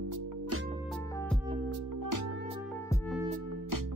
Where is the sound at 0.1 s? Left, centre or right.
Right.